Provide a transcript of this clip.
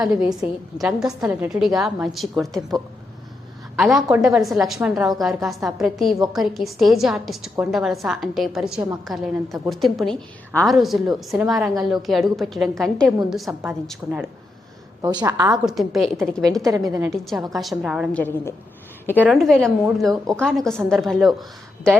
వేసి రంగస్థల నటుడిగా మంచి గుర్తింపు. అలా కొండవలస లక్ష్మణరావు గారు కాస్త ప్రతి ఒక్కరికి స్టేజ్ ఆర్టిస్ట్ కొండవలస అంటే పరిచయం అక్కర్లేనంత గుర్తింపుని ఆ రోజుల్లో సినిమా రంగంలోకి అడుగుపెట్టడం కంటే ముందు సంపాదించుకున్నాడు. బహుశా ఆ గుర్తింపే ఇతనికి వెండితెర మీద నటించే అవకాశం రావడం జరిగింది. ఇక 2003లో ఒకానొక సందర్భంలో.